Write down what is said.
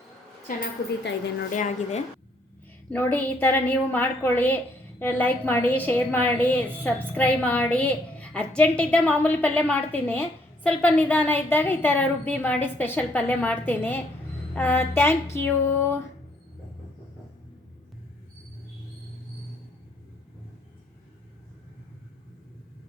ಚೆನ್ನಾಗಿ ಕುದೀತಾ ಇದೆ ನೋಡಿ, ಆಗಿದೆ ನೋಡಿ. ಈ ಥರ ನೀವು ಮಾಡ್ಕೊಳ್ಳಿ. ಲೈಕ್ ಮಾಡಿ, ಶೇರ್ ಮಾಡಿ, ಸಬ್ಸ್ಕ್ರೈಬ್ ಮಾಡಿ. ಅರ್ಜೆಂಟ್ ಇದ್ದ ಮಾಮೂಲಿ ಪಲ್ಯ ಮಾಡ್ತೀನಿ, ಸ್ವಲ್ಪ ನಿಧಾನ ಇದ್ದಾಗ ಈ ಥರ ರುಬ್ಬಿ ಮಾಡಿ ಸ್ಪೆಷಲ್ ಪಲ್ಯ ಮಾಡ್ತೀನಿ. Thank you.